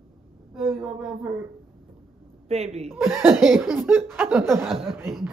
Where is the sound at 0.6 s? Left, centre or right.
Centre.